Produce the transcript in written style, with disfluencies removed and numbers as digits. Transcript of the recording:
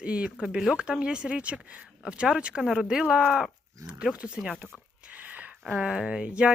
І кобельок там є річик. Овчарочка народила трьох цуценяток. Я